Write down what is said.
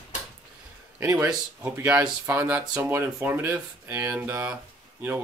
Anyways, hope you guys found that somewhat informative, and you know,